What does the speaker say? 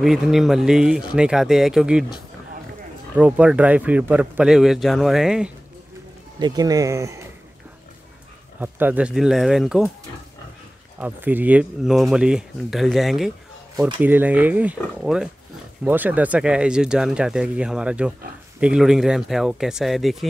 अभी इतनी मल्ली नहीं खाते हैं क्योंकि proper dry feed पर पले हुए जानवर हैं, लेकिन हफ्ता 10 दिन लगेगा इनको। अब फिर ये नॉर्मली ढल जाएंगे और पीले लगेंगे। और बहुत से दर्शक हैं जो जानना चाहते हैं कि हमारा जो pig loading ramp है वो कैसा है। देखिए।